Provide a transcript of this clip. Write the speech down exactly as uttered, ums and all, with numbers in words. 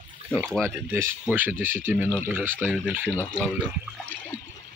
Ну, хватит, десять, больше десяти минут уже стою, дельфинов ловлю.